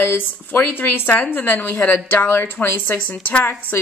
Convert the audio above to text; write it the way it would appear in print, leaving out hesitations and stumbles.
43 cents, and then we had $1.26 in tax, so